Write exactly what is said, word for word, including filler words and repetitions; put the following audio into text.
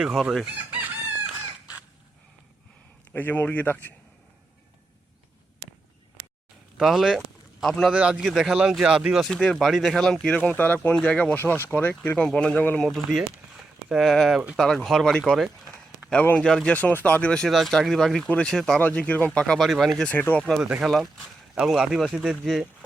ঘরে এই যে মুরগি ডাকছে। তাহলে আপনাদের আজকে দেখালাম যে আদিবাসীদের বাড়ি দেখালাম, কীরকম তারা কোন জায়গায় বসবাস করে, কীরকম বন জঙ্গলের মধ্য দিয়ে আহ, তারা ঘর বাড়ি করে, এবং যার যে সমস্ত আদিবাসীরা চাকরি বাকরি করেছে তারাও যে কীরকম পাকা বাড়ি বানিয়েছে সেটাও আপনাদের দেখালাম। এবং আদিবাসীদের যে।